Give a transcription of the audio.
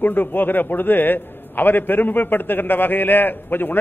கொண்டு போகிற பொழுது அவரை பெருமைப்படுத்துகின்ற வகையில கொஞ்சம்.